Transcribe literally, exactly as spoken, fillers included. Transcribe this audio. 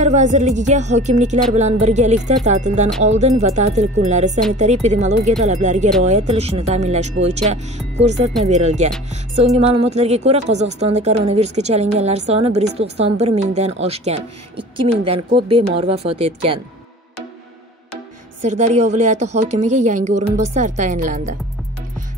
Vazirligiga hokimliklar bilan birgalikda ta'tildan oldin va ta'til kunlari sanitariya epidemiologiya talablariga rioya etilishini ta'minlash bo'yicha ko'rsatma berilgan. So'nggi ma'lumotlarga ko'ra, Qozog'istonda koronavirusga chalinganlar soni bir yuz to'qson bir mingdan oshgan, ikki mingdan ko'p bemor vafot etgan. Sirdaryo viloyati hokimiga yangi o'rinbosar tayinlandi.